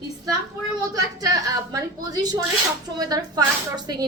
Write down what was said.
ইসলামপুরের মতো একটা মানে পজিশনে সবসময় তার first or second.